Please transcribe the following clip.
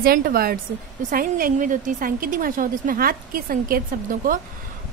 Words. जो sign language होती है, सांकेतिक भाषा होती है, इसमें हाथ के संकेत शब्दों को।